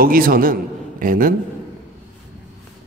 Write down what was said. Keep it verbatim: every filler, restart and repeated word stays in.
여기서는 n은